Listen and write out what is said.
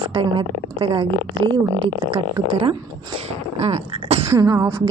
ಮೆತ್ತಗಾಗಿತ್ತು ರೀ ಉಂಡೆ ಕಟ್ಟು ಥರ. ಆಫ್.